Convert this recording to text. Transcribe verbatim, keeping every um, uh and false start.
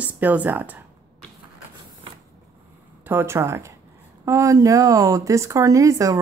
Spills out. Tow truck. Oh no, this car needs a